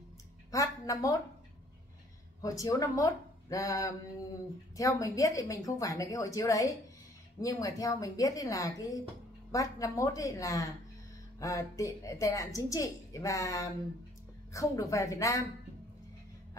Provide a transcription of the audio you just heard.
Pass 51, hộ chiếu 51. Theo mình biết thì mình không phải là cái hộ chiếu đấy, nhưng mà theo mình biết thì là cái Pass 51 ấy là tị nạn chính trị và không được về Việt Nam.